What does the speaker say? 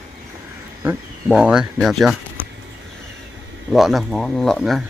Đấy, bò đây, đẹp chưa? Lợn đâu, nó lợn nhá.